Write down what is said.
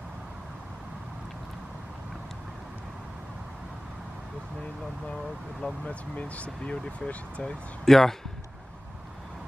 Is Nederland nou ook het land met de minste biodiversiteit? Ja.